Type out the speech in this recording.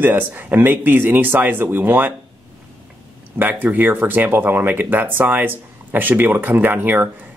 This and make these any size that we want. Back through here, for example, if I want to make it that size, I should be able to come down here.